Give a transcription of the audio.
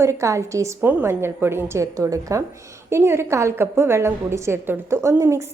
ഒരു 1/4 ടീസ്പൂൺ മഞ്ഞൾപ്പൊടിയും ചേർത്ത് കൊടുക്കാം. ഇനി ഒരു 1/4 കപ്പ് വെള്ളം കൂടി ചേർത്ത് കൊടുത്ത് ഒന്ന് മിക്സ്.